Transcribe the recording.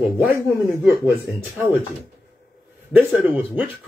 A white woman in Europe was intelligent. They said it was witchcraft.